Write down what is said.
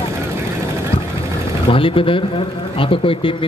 माली brother, आपका कोई team?